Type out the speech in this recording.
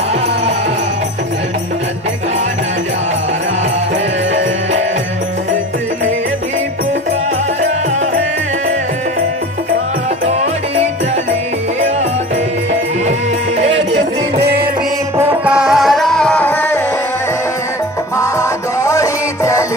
जन्नत का नजारा है। जिसने भी पुकारा है माँ दौड़ी चली आती। जिसने भी पुकारा है माँ दौड़ी चली।